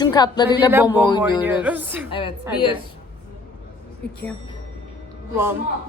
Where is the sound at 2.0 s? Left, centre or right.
Centre.